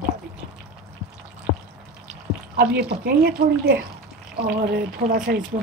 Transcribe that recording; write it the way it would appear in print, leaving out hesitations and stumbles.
अब ये पकेंगे थोड़ी देर और थोड़ा सा इसमें।